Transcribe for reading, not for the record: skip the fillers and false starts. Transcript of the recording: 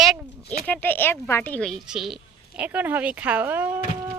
এখানটা এক বাটি হয়েছে, এখন হবে খাওয়া।